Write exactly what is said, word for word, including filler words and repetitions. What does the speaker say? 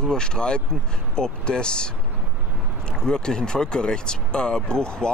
Darüber streiten, ob das wirklich ein Völkerrechtsbruch war.